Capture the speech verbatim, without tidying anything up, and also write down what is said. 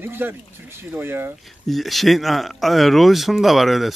Ne güzel bir türküsüydü o ya. Şeyin, Ruhi'nin da var öyle.